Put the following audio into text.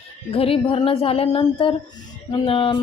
घरी भरणं झाल्यानंतर.